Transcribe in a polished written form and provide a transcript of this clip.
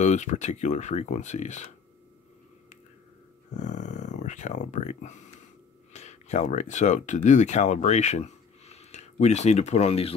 Those particular frequencies. Where's calibrate? Calibrate. So to do the calibration, we just need to put on these